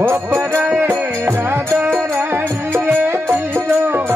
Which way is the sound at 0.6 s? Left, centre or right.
Right.